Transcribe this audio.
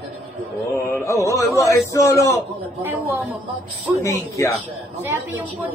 Oh, è solo... È uomo. Minchia. Se apri un po' di